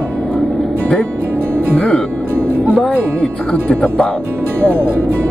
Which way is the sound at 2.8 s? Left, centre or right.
Left.